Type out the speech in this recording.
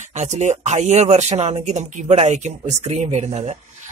Actually higher version ആണെങ്കിൽ നമുക്ക് ഇവിടെ ആയിരിക്കും സ്ക്രീൻ വരുന്നത്.